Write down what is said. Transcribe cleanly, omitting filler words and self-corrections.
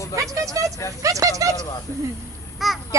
Kaç kaç kaç. Kaç kaç kaç.